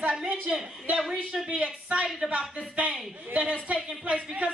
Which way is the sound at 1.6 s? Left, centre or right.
Right.